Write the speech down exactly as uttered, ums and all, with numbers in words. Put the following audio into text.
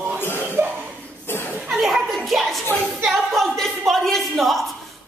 And I have to catch myself because this body is not.